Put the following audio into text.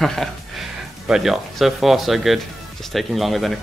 But yeah, so far so good. Just taking longer than it